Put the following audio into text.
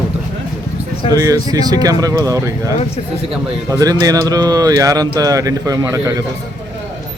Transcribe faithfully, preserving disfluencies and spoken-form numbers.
Sir, ಈಗ C C ಕ್ಯಾಮ್ರಾಗಳು ಅದಾವ್ರಿ ಈಗ? C C camera ಇದೆ. ಅದರಿಂದ ಏನಾದರೂ ಯಾರಂತ ಐಡೆಂಟಿಫೈ ಮಾಡೋಕ್ಕಾಗತ್ತೆ?